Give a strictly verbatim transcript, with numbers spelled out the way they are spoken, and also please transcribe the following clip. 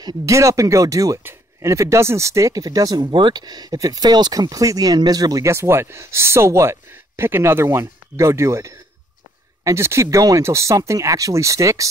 Get up and go do it. And if it doesn't stick, if it doesn't work, if it fails completely and miserably, guess what? So what? Pick another one. Go do it. And just keep going until something actually sticks.